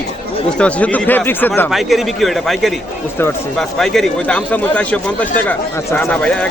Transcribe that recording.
বুঝতে পারছি, শুধু ফেব্রিক্সের দাম। পাইকারি বিক্রি হয়, এটা পাইকারি। বুঝতে পারছি। বাস পাইকারি, ওই দাম সামু 450 টাকা। আচ্ছা, না ভাইয়া।